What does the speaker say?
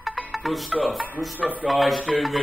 Good stuff, guys. Doing really.